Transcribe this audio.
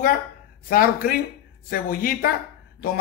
Sour cream, cebollita,